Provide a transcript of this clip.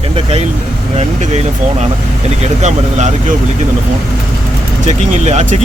എന്റെ കയ്യിൽ രണ്ട് കയ്യിലും ഫോണാണ്, എനിക്ക് എടുക്കാൻ പറ്റുന്നില്ല. ആരൊക്കെയോ വിളിക്കുന്നുണ്ട് ഫോൺ. ചെക്കിംഗ് ഇല്ല. ആ ചെക്കിംഗ്.